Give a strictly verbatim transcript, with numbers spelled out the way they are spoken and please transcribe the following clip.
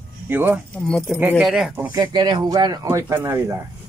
¿Y vos? ¿Qué querés? ¿Con qué querés jugar hoy para Navidad?